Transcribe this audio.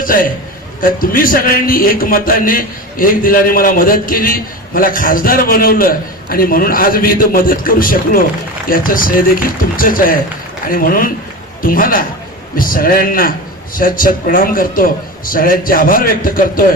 आहे का तुम्ही सगळ्यांनी एकमताने, एक दिलाने मला मदत केली, मला खासदार बनवलं आणि म्हणून आज मी इथं मदत करू शकलो, याचं श्रेय देखील तुमचंच आहे. आणि म्हणून तुम्हाला मी सगळ्यांना शत शत प्रणाम करतो, सगळ्यांचे आभार व्यक्त करतोय.